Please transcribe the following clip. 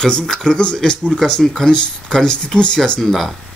Кыргыз Республикасынын Конституциясында.